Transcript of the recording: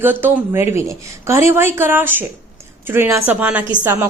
વિગતો મેળવીને કાર્યવાહી કરાશે. ચૂંટણીના સભાના કિસ્સામાં.